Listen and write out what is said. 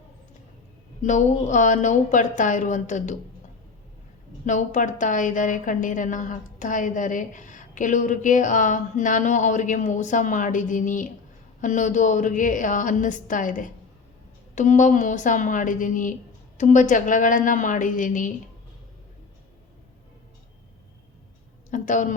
ನೋವು ಪಡ್ತಾ ಇರುವಂಥದ್ದು, ನೋವು ಪಡ್ತಾ ಇದ್ದಾರೆ, ಕಣ್ಣೀರನ್ನು ಹಾಕ್ತಾ ಇದ್ದಾರೆ. ಕೆಲವ್ರಿಗೆ ನಾನು ಅವ್ರಿಗೆ ಮೋಸ ಮಾಡಿದ್ದೀನಿ ಅನ್ನೋದು ಅವ್ರಿಗೆ ಅನ್ನಿಸ್ತಾ ಇದೆ. ತುಂಬ ಮೋಸ ಮಾಡಿದ್ದೀನಿ, ತುಂಬ ಜಗಳಗಳನ್ನು ಮಾಡಿದ್ದೀನಿ ಅಂತ ಅವ್ರ.